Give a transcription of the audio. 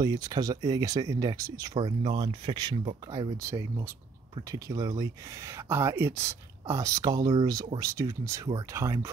It's because I guess an index is for a non-fiction book, I would say most particularly. It's scholars or students who are time